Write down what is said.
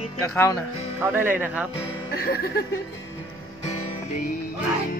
ก็เข้านะ เข้าได้เลยนะครับ ได้ยิน